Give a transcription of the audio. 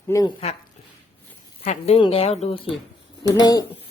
นึ่งผัก ผักนึ่งแล้วดูสิ อยู่ใน